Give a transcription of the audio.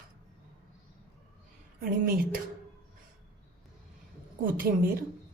आणि मीठ, कोथिंबीर.